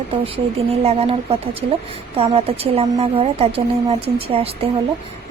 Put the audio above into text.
তো সেই দিনই লাগানোর কথা ছিল, তো আমরা তো ছিলাম না ঘরে, তার জন্য ইমার্জেন্সি আসতে হলো।